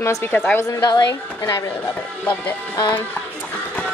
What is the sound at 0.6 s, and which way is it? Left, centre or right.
A woman's voice, left.